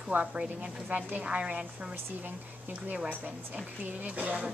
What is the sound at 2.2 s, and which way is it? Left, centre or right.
Speech, right.